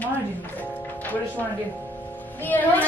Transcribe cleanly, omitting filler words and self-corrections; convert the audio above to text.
Want to do music? What does she want to do? Be a